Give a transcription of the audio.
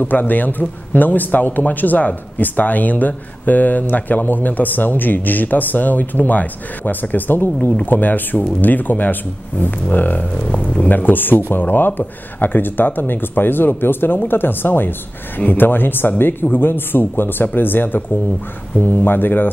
Para dentro não está automatizado, está ainda naquela movimentação de digitação e tudo mais. Com essa questão do comércio, livre comércio do Mercosul com a Europa, acreditar também que os países europeus terão muita atenção a isso. Então a gente saber que o Rio Grande do Sul, quando se apresenta com uma degradação